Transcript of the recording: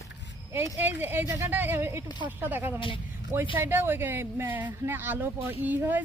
এই এই যে এই জায়গাটা একটু ফর্সা দেখা যাবে, মানে ওই সাইডে ওই মানে আলো ই হয়ে।